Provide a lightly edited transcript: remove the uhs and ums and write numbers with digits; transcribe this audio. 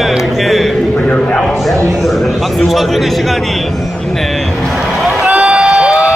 이렇게 박수 쳐주는 시간이 있네.